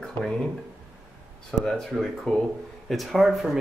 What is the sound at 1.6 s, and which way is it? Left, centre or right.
Speech, centre.